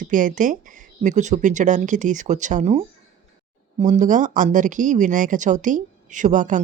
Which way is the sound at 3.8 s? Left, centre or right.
Right.